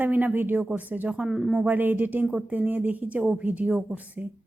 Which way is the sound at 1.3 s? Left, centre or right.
Centre.